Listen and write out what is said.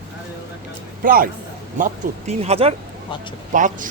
Price মাত্র 3500।